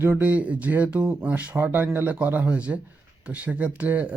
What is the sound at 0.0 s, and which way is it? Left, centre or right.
Speech, right.